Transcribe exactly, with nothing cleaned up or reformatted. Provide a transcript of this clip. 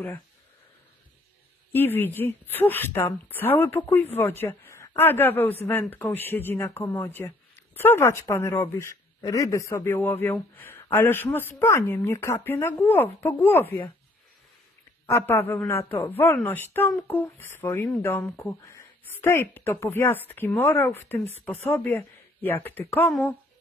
I widzi, cóż tam, cały pokój w wodzie, a Gaweł z wędką siedzi na komodzie. Co wać pan robisz? Ryby sobie łowię, ależ mospanie mnie kapie na głow- po głowie. A Paweł na to: wolność Tomku w swoim domku. Z tej to powiastki morał w tym sposobie, jak ty komu,